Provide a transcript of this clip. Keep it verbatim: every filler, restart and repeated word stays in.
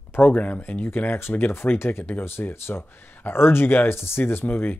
program, and you can actually get a free ticket to go see it. So I urge you guys to see this movie.